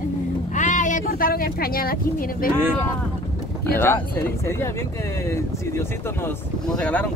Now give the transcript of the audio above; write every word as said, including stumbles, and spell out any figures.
Ah, ya cortaron el cañal aquí, miren, ven. Sí. Ya, sería, sería bien que si Diosito nos, nos regalara un